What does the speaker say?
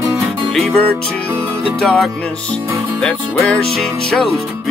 Leave her to the darkness, that's where she chose to be.